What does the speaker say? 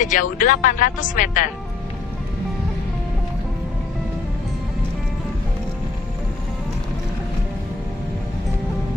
Sejauh 800 meter.